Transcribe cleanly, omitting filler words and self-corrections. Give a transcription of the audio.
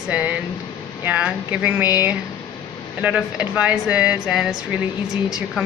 And yeah, giving me a lot of advices, and it's really easy to come.